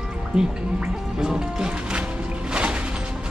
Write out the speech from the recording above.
Okay.